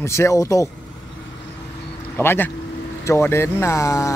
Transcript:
Xe ô tô các bác nhá, cho đến.